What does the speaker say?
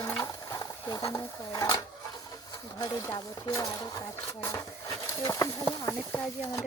সেগুলো করা, ঘরে যাবতীয় আরও কাজ করা, এরকমভাবে অনেক কাজই আমাদের।